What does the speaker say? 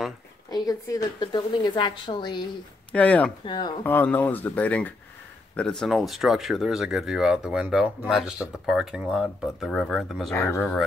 And you can see that the building is actually... Yeah. Oh. Oh, no one's debating that it's an old structure. There is a good view out the window, not just of the parking lot, but the river, the Missouri River.